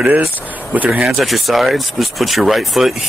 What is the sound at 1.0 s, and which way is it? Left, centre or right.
Speech, centre.